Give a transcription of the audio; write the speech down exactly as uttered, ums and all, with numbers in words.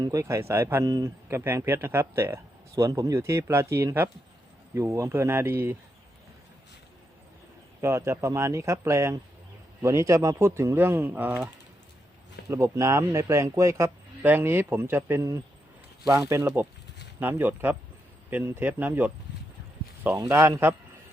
กล้วยไข่สายพันธุ์กำแพงเพชรนะครับ แต่สวนผมอยู่ที่ปราจีนครับ อยู่อำเภอนาดี ก็จะประมาณนี้ครับแปลง วันนี้จะมาพูดถึงเรื่องเออระบบน้ำในแปลงกล้วยครับ แปลงนี้ผมจะเป็นวางเป็นระบบน้ำหยดครับ เป็นเทปน้ำหยดสองด้านครับ